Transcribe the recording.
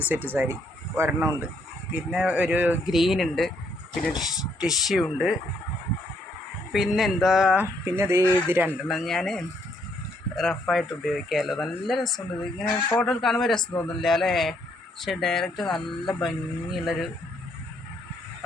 Set sari ഒരെണ്ണമുണ്ട്. പിന്നെ ഒരു green ഉണ്ട്, പിന്നെ ഒരു ടിഷ്യൂ ഉണ്ട്. പിന്നെന്താ, പിന്നെ ദേ ഇത് രണ്ടെണ്ണം ഞാൻ റഫായിട്ട് ഉപയോഗിക്കാമല്ലോ. നല്ല രസമുണ്ട് ഇത്. ഇങ്ങനെ ഫോട്ടോയിൽ കാണുമ്പോൾ രസം തോന്നില്ല അല്ലേ? പക്ഷെ ഡയറക്റ്റ് നല്ല ഭംഗിയുള്ളൊരു.